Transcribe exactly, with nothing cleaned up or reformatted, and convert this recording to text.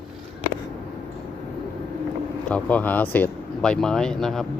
เราก็หาเศษใบไม้นะครับ